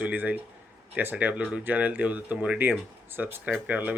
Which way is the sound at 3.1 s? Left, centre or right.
Right.